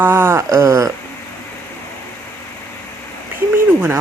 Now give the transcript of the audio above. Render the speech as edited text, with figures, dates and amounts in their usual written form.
พี่ไม่รู้นะ